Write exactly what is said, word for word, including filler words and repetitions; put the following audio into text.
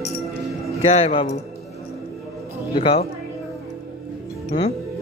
क्या है बाबू, दिखाओ। हम्म।